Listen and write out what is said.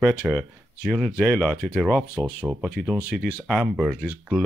better. During daylight it erupts also, but you don't see this amber, this glow.